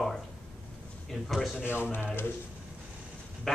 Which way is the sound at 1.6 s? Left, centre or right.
Left.